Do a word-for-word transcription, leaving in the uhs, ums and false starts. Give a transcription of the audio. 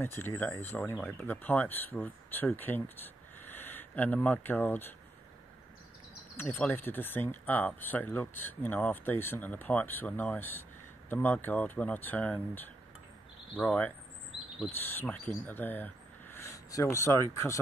Admittedly that is low anyway, but the pipes were too kinked, and the mudguard, if I lifted the thing up so it looked, you know, half decent and the pipes were nice, the mudguard, when I turned right, would smack into there. So also, because